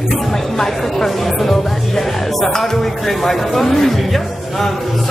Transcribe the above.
Like microphones and all that jazz. So how do we create microphones? Yep.